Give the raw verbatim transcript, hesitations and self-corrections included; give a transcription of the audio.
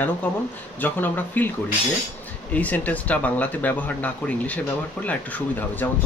কেন কমন? যখন আমরা ফিল করি যে এই সেন্টেন্সটা বাংলাতে ব্যবহার না করে ইংলিশে ব্যবহার করলে একটু সুবিধা হবে। যেমন।